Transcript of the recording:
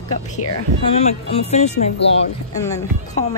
Up here. And I'm gonna finish my vlog and then call my